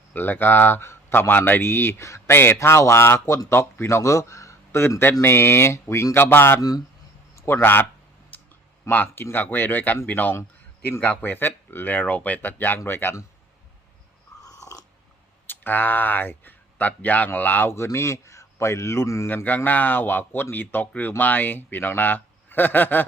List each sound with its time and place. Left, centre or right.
0.1 s speech: left
6.6 s speech: left
7.4 s a man's voice: left
8.9 s speech: left
14.4 s dog: left
15.4 s speech: left
19.3 s speech: left